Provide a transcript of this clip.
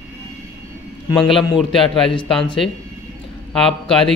मंगलम मूर्ति art Rajasthan से। आप।